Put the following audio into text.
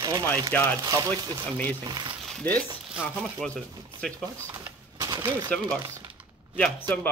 Oh my god, Publix is amazing. This, how much was it? $6? I think it was $7. Yeah, $7.